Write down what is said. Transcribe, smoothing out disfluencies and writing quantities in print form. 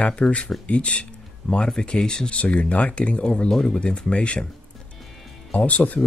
Chapters for each modification so you're not getting overloaded with information. Also through